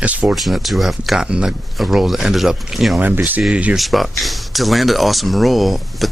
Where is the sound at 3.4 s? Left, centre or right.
Centre.